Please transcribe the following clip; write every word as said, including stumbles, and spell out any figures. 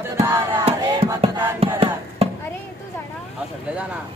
अरे तूं जाणा? हांव सगळें जाणा.